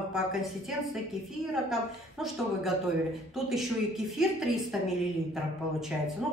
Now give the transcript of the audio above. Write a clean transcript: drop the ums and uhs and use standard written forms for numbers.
По консистенции кефира там, ну что вы готовили. Тут еще и кефир 300 миллилитров получается. Ну,